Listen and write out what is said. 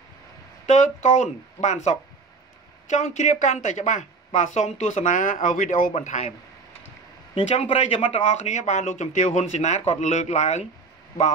ទើបកូនបានសុខ។ ចង់ជ្រាបកាន់តែច្បាស់ បាទ សូមទស្សនាវីដេអូបន្ថែម។ អញ្ចឹងប្រិយមិត្តទាំងអស់គ្នា បាទ លោកជំទាវហ៊ុនស៊ីណាតគាត់លើកឡើង។ បាទ។